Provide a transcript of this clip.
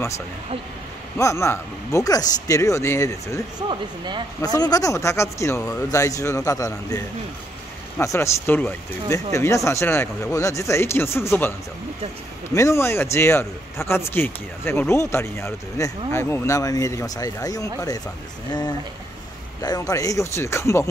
ましたね。はい。まあまあ僕ら知ってるよねですよね。そうですね。まあ、その方も高槻の在住の方なんで、まあそれは知っとるわいというね。でも皆さん知らないかもしれない。これ実は駅のすぐそばなんですよ。目の前が JR 高槻駅なんですね。このロータリーにあるというね。はい、もう名前見えてきました。はい、ライオンカレーさんですね。ライオンカレー営業中で看板。